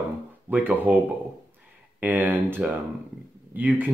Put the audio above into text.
Like a hobo. And you can